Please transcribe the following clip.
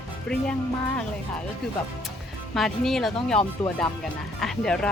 เปรี้ยงมากเลยค่ะ ก็คือแบบ มาที่นี่เราต้องยอมตัวดำกันนะอ่ะเดี๋ยวเรา